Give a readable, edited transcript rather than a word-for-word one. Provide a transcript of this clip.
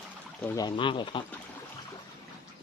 ตัวใหญ่มากเลยครับ